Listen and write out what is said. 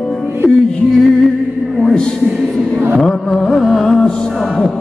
Η γη μου εσύ, ανάσα μου.